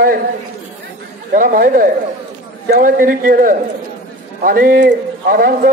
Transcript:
आहेत त्यांना माहीत आहे, त्यामुळे त्यांनी केलं. आणि आबांचं.